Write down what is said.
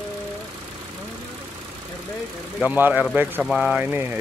Gambar airbag sama ini.